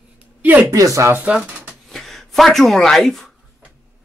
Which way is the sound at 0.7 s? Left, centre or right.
Right.